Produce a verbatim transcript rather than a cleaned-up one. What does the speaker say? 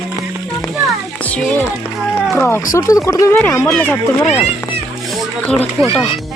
Crocs ഇട്ട് ഇത് കൊടുത്ത് വരാൻ പാടില്ല, സത്യം പറയാം. കിടക്കൂട്ടോ.